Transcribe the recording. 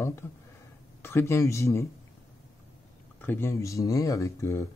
Très bien usiné. Très bien usiné avec